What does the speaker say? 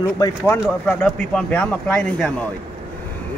លក់3000លក់ brother 2500មកប្លៃនឹង500។